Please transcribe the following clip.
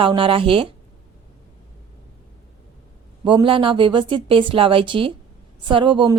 लावणार आहे. बोंबलांना व्यवस्थित पेस्ट लावायची. सर्व.